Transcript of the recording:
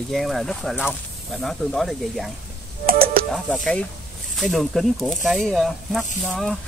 Thời gian là rất là lâu và nó tương đối là dày dặn. Đó, và cái đường kính của cái nắp nó.